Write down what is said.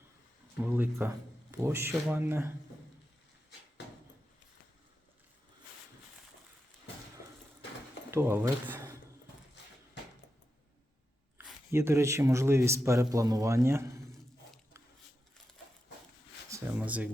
Велика площа ванни. Туалет. Є, до речі, можливість перепланування. Це у нас як